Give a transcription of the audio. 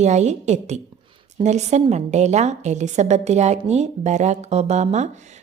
എത്തി. Nelson Mandela, Elizabeth രാജ്ഞി, Barack Obama,